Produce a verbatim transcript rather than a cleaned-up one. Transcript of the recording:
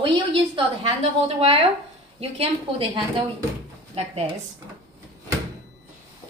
When you install the handle hot wire, you can put the handle like this.